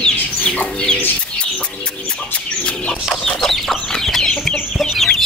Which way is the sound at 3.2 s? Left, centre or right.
Centre.